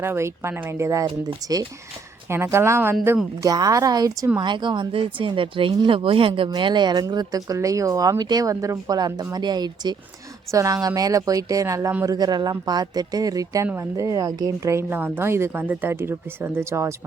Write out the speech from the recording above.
Wait பண்ண வேண்டியதாக இருந்துச்சு. எனக்கெல்லாம் வந்து கேர் ஆயிடுச்சு, மயக்கம் வந்துருச்சு. இந்த ட்ரெயினில் போய் அங்கே மேலே இறங்குறதுக்குள்ளேயும் வாமிட்டே வந்துடும் போல், அந்த மாதிரி ஆயிடுச்சு. ஸோ நாங்கள் மேலே போயிட்டு நல்லா முருகரெல்லாம் பார்த்துட்டு ரிட்டன் வந்து அகெயின் ட்ரெயினில் வந்தோம். இதுக்கு வந்து 30 ருபீஸ் வந்து சார்ஜ்.